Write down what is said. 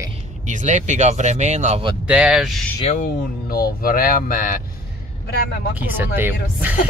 Iz lepega vremena v deževno vreme. Vreme ima koronavirus.